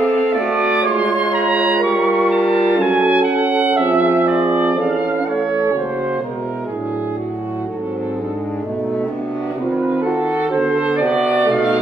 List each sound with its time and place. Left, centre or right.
0.5 s music: right
2.0 s music: left
2.8 s music: right
9.9 s music: right